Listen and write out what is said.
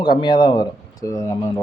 கம்மியாக தான் வரும். ஸோ நம்ம.